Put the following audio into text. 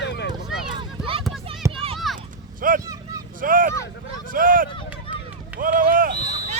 Шать! Шать! Шать! Здорово!